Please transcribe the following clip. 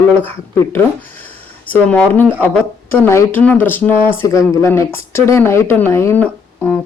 ಒಳಗೆ ಹಾಕ್ಬಿಟ್ರು. So morning ಅವತ್ತು ನೈಟ್ನ ದರ್ಶನ ಸಿಗಂಗಿಲ್ಲ. Next day night 9.